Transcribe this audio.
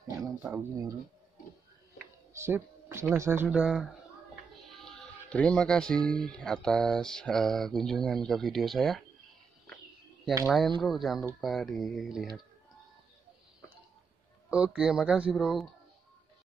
Ya, nampak begini bro. Sip, selesai sudah. Terima kasih atas kunjungan ke video saya. Yang lain bro, jangan lupa dilihat. Oke, makasih bro.